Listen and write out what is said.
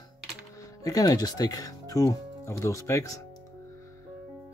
Again, I just take two of those pegs.